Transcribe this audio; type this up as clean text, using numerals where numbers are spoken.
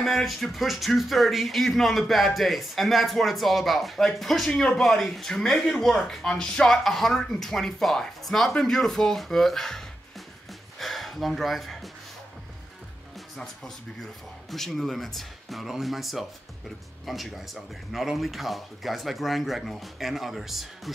Managed to push 230 even on the bad days. And that's what it's all about. Like pushing your body to make it work on shot 125. It's not been beautiful, but long drive. It's not supposed to be beautiful. Pushing the limits, not only myself, but a bunch of guys out there. Not only Kyle, but guys like Ryan Gregnol and others.